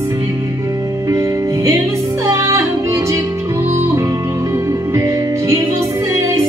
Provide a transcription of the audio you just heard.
Ele sabe de tudo que você.